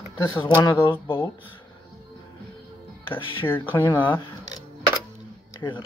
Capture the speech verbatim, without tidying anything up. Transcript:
This is one of those bolts. Got sheared clean off. Here's a